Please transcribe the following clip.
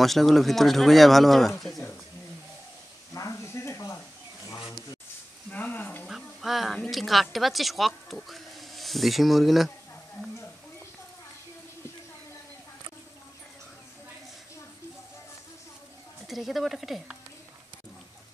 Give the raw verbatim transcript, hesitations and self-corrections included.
মশলাগুলো ভিতরে ঢুকে যায় ভালোভাবে। বাবা, আমি কি কাটতে পারছি? শক্ত। দেশি মুরগি না? এতে রেখে দেবো এটা কেটে।